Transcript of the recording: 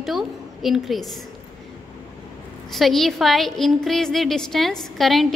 To increase. So if I increase the distance, current